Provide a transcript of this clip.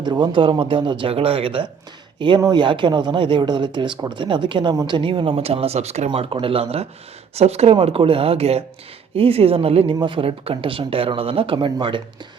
ಧ್ರುವಂತ್ ಅವರ ಮಧ್ಯೆ ಒಂದು ಜಗಳ ಆಗಿದೆ. ಏನು, ಯಾಕೆ ಅನ್ನೋದನ್ನು ಇದೇ ವಿಡಿಯೋದಲ್ಲಿ ತಿಳಿಸ್ಕೊಡ್ತೀನಿ. ಅದಕ್ಕಿಂತ ಮುಂಚೆ ನೀವು ನಮ್ಮ ಚಾನಲ್ನ ಸಬ್ಸ್ಕ್ರೈಬ್ ಮಾಡ್ಕೊಂಡಿಲ್ಲ ಅಂದರೆ ಸಬ್ಸ್ಕ್ರೈಬ್ ಮಾಡ್ಕೊಳ್ಳಿ. ಹಾಗೆ ಈ ಸೀಸನ್ನಲ್ಲಿ ನಿಮ್ಮ ಫೇವ್ರೇಟ್ ಕಂಟೆಸ್ಟೆಂಟ್ ಯಾರು ಅನ್ನೋದನ್ನು ಕಮೆಂಟ್ ಮಾಡಿ.